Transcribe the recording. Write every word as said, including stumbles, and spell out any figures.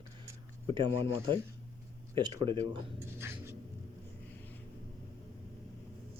ওইটা আমার মাথায় পেস্ট করে দেব।